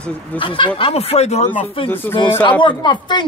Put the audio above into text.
This is what I'm afraid to hurt my fingers, man. I work my fingers.